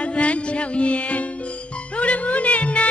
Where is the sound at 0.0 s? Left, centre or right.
Left.